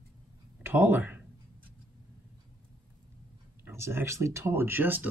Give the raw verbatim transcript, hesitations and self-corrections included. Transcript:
Taller. It's actually tall just a